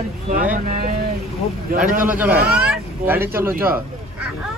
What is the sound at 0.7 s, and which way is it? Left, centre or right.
Speech, right.